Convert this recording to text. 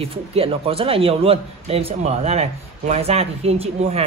Thì phụ kiện nó có rất là nhiều luôn. Đây em sẽ mở ra này. Ngoài ra thì khi anh chị mua hàng.